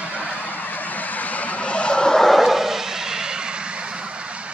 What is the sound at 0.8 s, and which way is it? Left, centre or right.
Vehicle, left.